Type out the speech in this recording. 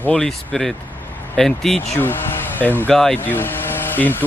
Holy Spirit and teach you and guide you into